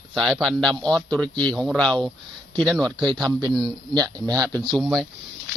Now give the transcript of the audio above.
สายพันธุ์ดำออสตุรกีของเราที่น้าหนวดเคยทำเป็นเนี่ยเห็นไหมฮะเป็นซุ้มไว้